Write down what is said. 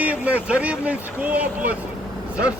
Рівне, за Рівненську область, за